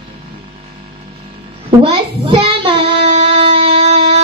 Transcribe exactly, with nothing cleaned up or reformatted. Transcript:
والسماء.